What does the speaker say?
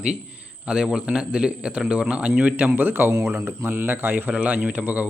അതേപോലെ തന്നെ ഇതിൽ എത്ര ഉണ്ട് പറഞ്ഞാൽ 550 കവുങ്ങുകളുണ്ട്. നല്ല കായ്ഫലമുള്ള 550 കവുങ്ങ്.